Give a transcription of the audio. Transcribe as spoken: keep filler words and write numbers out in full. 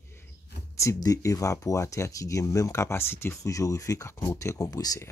Tip de evaporatè ki gen menm kapasite frigorifik ak motè konpresè.